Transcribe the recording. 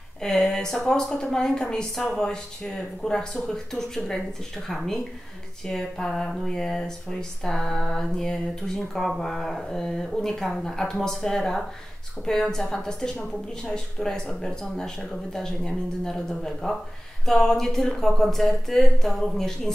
Sokołowsko to maleńka miejscowość w Górach Suchych tuż przy granicy z Czechami, gdzie panuje swoista, nietuzinkowa, unikalna atmosfera skupiająca fantastyczną publiczność, która jest odbiorcą naszego wydarzenia międzynarodowego. To nie tylko koncerty, to również